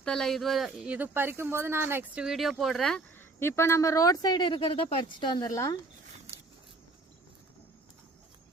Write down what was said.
இது பறிக்கும் போது நான் நெக்ஸ்ட் வீடியோ போடுறேன். இப்போ நம்ம ரோட் சைடு இருக்கிறத பறிச்சுட்டு வந்துடலாம்.